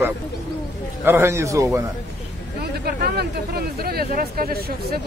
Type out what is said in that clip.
Организовано. Ну, департамент охорони здоров'я зараз каже, що все.